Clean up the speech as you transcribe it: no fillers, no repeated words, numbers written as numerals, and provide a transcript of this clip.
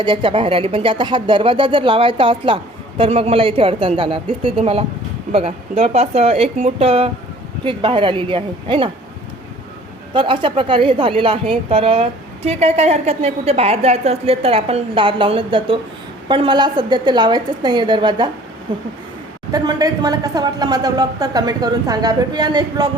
दरवाजाच्या बाहेर आली. म्हणजे आता हा दरवाजा जर लावायचा असला तर मग मला इथे अडचण जाणार. दिसतोय तुम्हाला? बघा, जवळपास एक मूठ फ्रीज बाहेर आलेली आहे, है ना? तर अशा प्रकारे हे झालेलं आहे. तर ठीक आहे, काही हरकत नाही. कुठे बाहेर जायचं असले तर आपण दार लावूनच जातो, पण मला सध्या ते लावायचंच नाही आहे दरवाजा. तर मंडळी, तुम्हाला कसा वाटला माझा ब्लॉग तर कमेंट करून सांगा. भेटूया नेक्स्ट ब्लॉग.